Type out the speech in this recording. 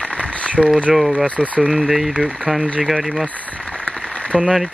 症状が進んでいる感じがあります。隣。